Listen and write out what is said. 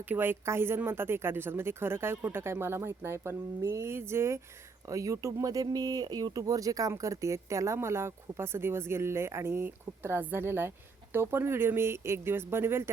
किंवा एक काही जण म्हणतात एका दिवसात. म्हणजे खरं काय खोटं काय मला माहीत नाही, पण मी जे यूट्यूबमध्ये मी यूट्यूबवर जे काम करते त्याला मला खूप असं दिवस गेलेलं आहे आणि खूप त्रास झालेला आहे. तो पण व्हिडिओ मी एक दिवस बनवेल.